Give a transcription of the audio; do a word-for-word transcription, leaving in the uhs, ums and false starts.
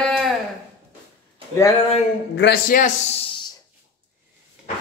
Diyan na ng gracias.